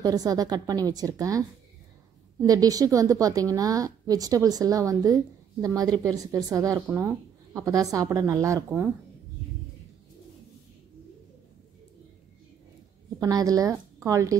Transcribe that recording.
பெருசாக தான் கட் பண்ணி வச்சுருக்கேன். இந்த டிஷ்ஷுக்கு வந்து பார்த்திங்கன்னா வெஜிடபிள்ஸ் எல்லாம் வந்து இந்த மாதிரி பெருசு பெருசாக தான் இருக்கணும். அப்போ தான் சாப்பிட நல்லாயிருக்கும். இப்போ நான் இதில் 1/4 டீ.